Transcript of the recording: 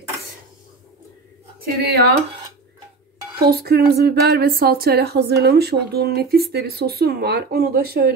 Tereyağı, toz kırmızı biber ve salçayla hazırlamış olduğum nefis de bir sosum var. Onu da şöyle.